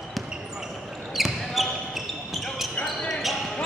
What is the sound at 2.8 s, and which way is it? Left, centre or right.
Basketball bounce, centre.